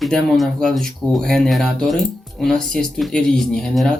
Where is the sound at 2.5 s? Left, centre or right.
Centre.